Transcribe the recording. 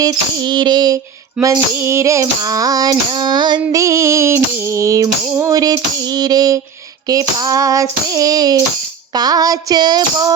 રે, મંદિરમાં નંદીની મૂર્તિ રે, કે પાસે કાચ.